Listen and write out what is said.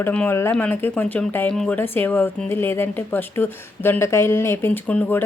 వల్ల మనకి కొంచెం టైం కూడా సేవ్ అవుతుంది. లేదంటే ఫస్ట్ దొండకాయలను వేపించుకుని కూడా.